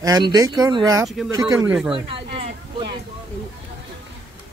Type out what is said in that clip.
And bacon wrap chicken liver.